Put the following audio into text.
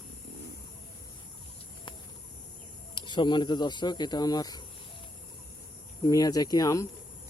সম্মানিত দর্শক, এটা আমার মিয়াজাকি আম।